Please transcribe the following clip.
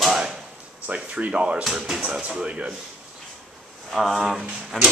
Buy. It's like $3 for a pizza. It's really good. And